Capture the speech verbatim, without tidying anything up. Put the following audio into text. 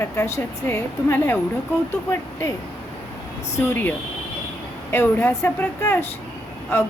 प्रकाशाचे तुम्हाला एवढं कौतुक वाटते? सूर्य, एवढासा प्रकाश?